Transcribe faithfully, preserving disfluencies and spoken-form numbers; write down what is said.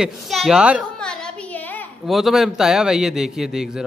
यार। हमारा भी है। वो तो मैंने बताया भाई, ये देखिए, देख जरा।